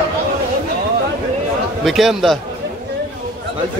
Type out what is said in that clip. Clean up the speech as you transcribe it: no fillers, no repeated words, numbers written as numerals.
بكام ده؟